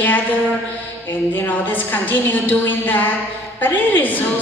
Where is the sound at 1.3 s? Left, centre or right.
Left.